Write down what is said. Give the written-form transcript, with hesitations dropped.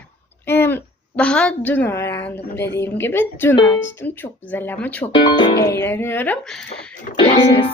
Daha dün öğrendim dediğim gibi. Dün açtım. Çok güzel ama çok eğleniyorum. Görüşürüz.